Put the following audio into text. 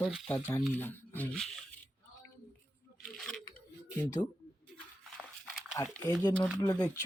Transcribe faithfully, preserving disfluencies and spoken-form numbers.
তা জানি না আমি, কিন্তু আর এই যে নোটগুলো দেখছো।